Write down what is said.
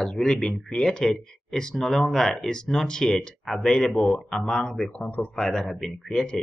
Has really been created, it's not yet available among the control file that have been created.